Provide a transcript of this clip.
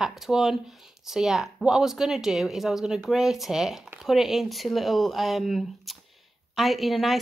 Packed one. So yeah, what I was going to do is I was going to grate it, put it into little, in an ice